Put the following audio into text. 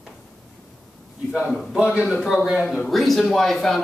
You found a bug in the program. The reason why you found